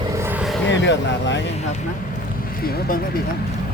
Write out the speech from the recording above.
นี่เลือกหลากหลายครับนะ พี่มาเบิ่งให้พี่ครับ